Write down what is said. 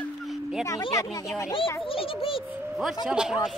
Бедный, бедный Йорик. Быть или не быть? Вот в чем вопрос.